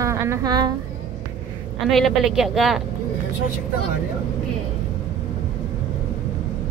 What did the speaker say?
Ano ha? Ano ila baligya ga? 회사 식당 아니야? 예.